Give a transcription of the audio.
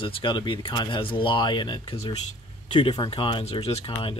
It's got to be the kind that has lye in it, because there's two different kinds. There's this kind.